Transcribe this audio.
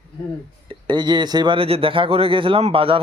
এই যে সেইবারে যে দেখা করে গেছিলাম বাজার।